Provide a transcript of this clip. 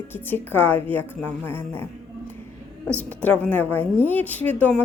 Такі цікаві, як на мене. Ось травнева ніч відома.